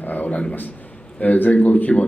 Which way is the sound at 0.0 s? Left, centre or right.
Left.